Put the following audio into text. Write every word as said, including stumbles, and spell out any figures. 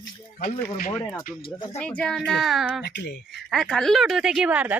ಕಲ್ಲು ಮೋಡೇನಾ? ನಿಜಾನ? ಆ ಕಲ್ಲುಡು ತೆಗಿಬಾರ್ದು.